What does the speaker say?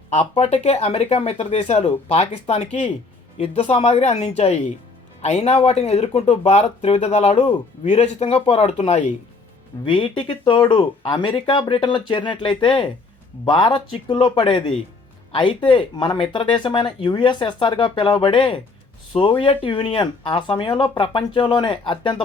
అప్పటికే అమెరికా మిత్రదేశాలు పాకిస్తాన్కి యుద్ధ సామాగ్రి అందించాయి. అయినా వాటిని ఎదుర్కొంటూ భారత్ త్రివిధ దళాలు వీరోచితంగా పోరాడుతున్నాయి. వీటికి తోడు అమెరికా, బ్రిటన్లు చేరినట్లయితే భారత్ చిక్కుల్లో పడేది. అయితే మన మిత్రదేశమైన యుఎస్ఎస్ఆర్గా పిలువబడే సోవియట్ యూనియన్ ఆ సమయంలో ప్రపంచంలోనే అత్యంత